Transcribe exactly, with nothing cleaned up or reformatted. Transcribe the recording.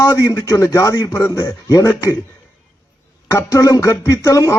என்று சொன்ன ஜாதியில் பிறந்த எனக்கு கற்றலும் கற்பித்தலும்.